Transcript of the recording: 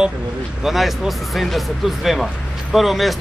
12,78 tudi z dvema. Prvo mesto.